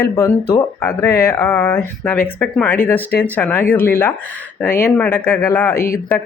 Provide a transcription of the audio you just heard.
ಬಂತು. ಆದರೆ ನಾವು ಎಕ್ಸ್ಪೆಕ್ಟ್ ಮಾಡಿದಷ್ಟೇನು ಚೆನ್ನಾಗಿರಲಿಲ್ಲ. ಏನು ಮಾಡೋಕ್ಕಾಗಲ್ಲ ಇಂಥ.